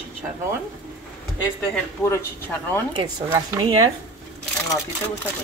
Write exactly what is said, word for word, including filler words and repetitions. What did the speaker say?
Chicharrón. Este es el puro chicharrón. Que son las mías. No, a ti te gusta.